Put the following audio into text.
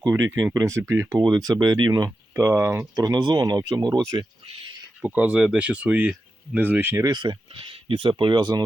В рік він, в принципі, поводить себе рівно та прогнозовано, а в цьому році показує дещо свої незвичні риси. І це пов'язано.